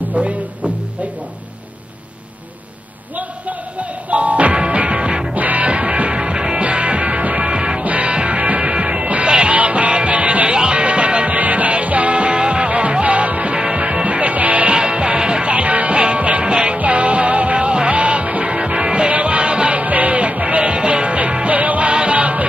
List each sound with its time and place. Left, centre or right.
0.2 s speech: right
4.1 s music: right
5.3 s music: right
10.5 s music: right
11.3 s music: right
14.7 s music: right